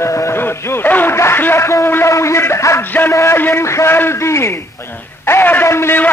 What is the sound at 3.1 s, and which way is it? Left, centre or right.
Speech, left.